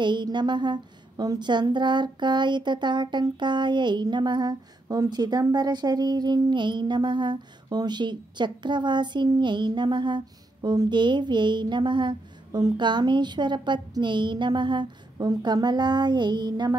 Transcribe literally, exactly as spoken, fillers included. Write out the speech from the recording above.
ನಮಃ. ಓಂ ಚಂದ್ರಾರ್ಕಾಯಿತತಾಟಂಕಾಯೈ ನಮಃ. ಓಂ ಚಿದಂಬರಶರೀರಿಣ್ಯೈ ನಮಃ. ಓಂ ಶ್ರೀ ಚಕ್ರವಾಸಿನ್ಯೈ ನಮಃ. ಓಂ ದೇವ್ಯೈ ನಮಃ. ಓಂ ಕಾಮೇಶ್ವರಪತ್ನ್ಯೈ ನಮಃ. ಓಂ ಕಮಲಾಯೈ ನಮಃ.